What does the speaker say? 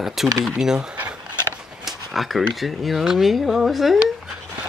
Not too deep, you know. I could reach it, you know what I mean? You know what I'm saying?